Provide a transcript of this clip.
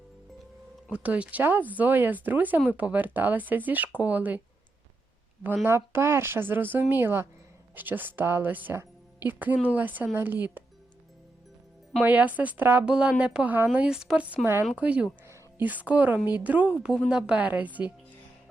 У той час Зоя з друзями поверталася зі школи. Вона перша зрозуміла, що сталося, і кинулася на лід. Моя сестра була непоганою спортсменкою, і скоро мій друг був на березі.